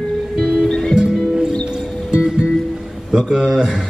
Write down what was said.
Donc.